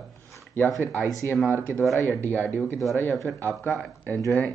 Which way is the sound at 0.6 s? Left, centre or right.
Right.